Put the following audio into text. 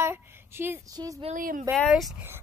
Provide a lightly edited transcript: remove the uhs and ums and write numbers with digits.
She's really embarrassed.